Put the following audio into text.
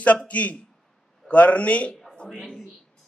सबकी, करनी।